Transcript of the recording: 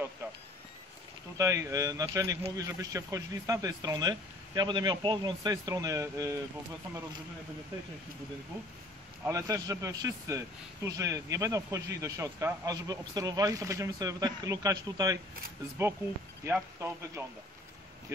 Środka. Tutaj naczelnik mówi, żebyście wchodzili z tamtej strony. Ja będę miał podgląd z tej strony, bo same rozgrodzenie będzie w tej części budynku. Ale też, żeby wszyscy, którzy nie będą wchodzili do środka, a żeby obserwowali, to będziemy sobie tak lukać tutaj z boku, jak to wygląda.